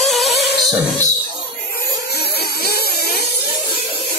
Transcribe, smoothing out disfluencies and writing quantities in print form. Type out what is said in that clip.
Seis.